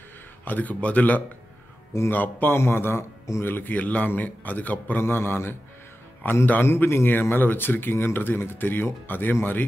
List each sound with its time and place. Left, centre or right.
0.5 s a man's voice: left
3.4 s a man's voice: left
5.0 s a man's voice: left